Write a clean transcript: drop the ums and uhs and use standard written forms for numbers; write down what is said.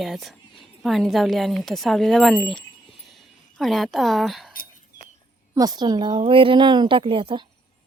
आज पाणी जावले आणि इथं सावलीला बांधली आणि आता मसरांना वैरण आणून टाकली आता.